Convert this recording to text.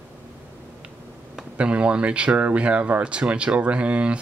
Then we want to make sure we have our 2-inch overhang.